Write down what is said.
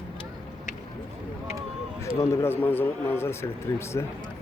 Şuradan da biraz manzara seyrettireyim size.